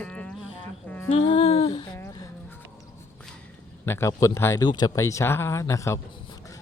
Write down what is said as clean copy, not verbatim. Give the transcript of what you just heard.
นะครับ คนถ่ายรูปจะไปช้านะครับ